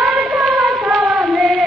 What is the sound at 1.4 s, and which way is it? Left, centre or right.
Music, right.